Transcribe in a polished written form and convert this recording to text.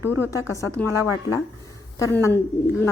Tour होता, कसा तुम्हाला वाटला तर.